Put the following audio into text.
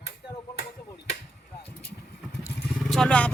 চলো।